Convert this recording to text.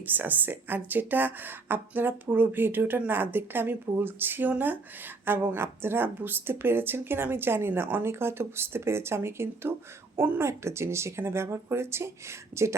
আছে। আর যেটা আপনারা পুরো ভিডিওটা না দেখলে আমি বলছিও না, এবং আপনারা বুঝতে পেরেছেন কিনা আমি জানি না, অনেকে হয়তো বুঝতে পেরেছে। আমি কিন্তু অন্য একটা জিনিস এখানে ব্যবহার করেছি যেটা।